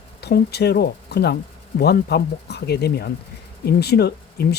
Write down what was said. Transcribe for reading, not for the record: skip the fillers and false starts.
통째로 그냥 무한 반복하게 되면 임신